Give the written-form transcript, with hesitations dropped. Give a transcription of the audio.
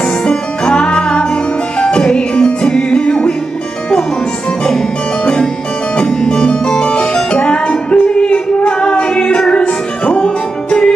The coming came to win, lost everything. Gambling riders.